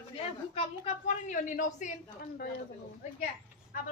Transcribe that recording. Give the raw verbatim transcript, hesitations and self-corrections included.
হুকা মুকা পরে নিও নি নসিন।